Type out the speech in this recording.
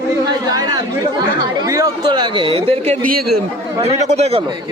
বিরক্ত লাগে এদেরকে দিয়ে। এটা কোথায় গেল?